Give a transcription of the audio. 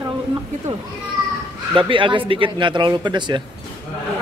Terlalu enak gitu loh. Tapi agak sedikit nggak terlalu pedas ya.